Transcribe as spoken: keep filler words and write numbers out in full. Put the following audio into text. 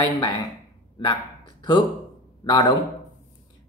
Nên bạn đặt thước đo đúng.